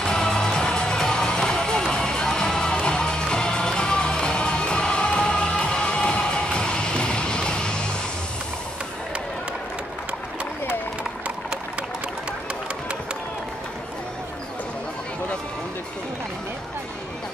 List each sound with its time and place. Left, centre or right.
0.0 s music: centre